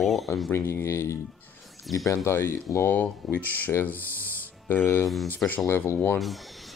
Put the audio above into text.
I'm bringing a Bandai Law, which has special level 1.